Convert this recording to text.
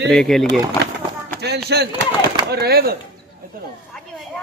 के लिए। टेंशन।